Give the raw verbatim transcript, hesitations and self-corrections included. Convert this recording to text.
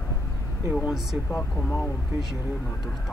Et on ne sait pas comment on peut gérer notre temps.